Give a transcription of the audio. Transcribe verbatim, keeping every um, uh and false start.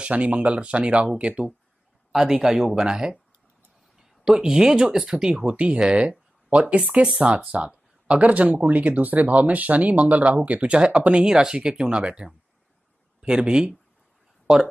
शनि मंगल, शनि राहु केतु आदि का योग बना है, तो ये जो स्थिति होती है, और इसके साथ साथ अगर जन्म कुंडली के दूसरे भाव में शनि मंगल राहु केतु चाहे अपने ही राशि के क्यों ना बैठे हों, फिर भी, और।